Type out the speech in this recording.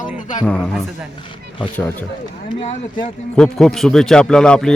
हां हां असं झालं. अच्छा, खूप खूप शुभेच्छा आपल्याला आपली.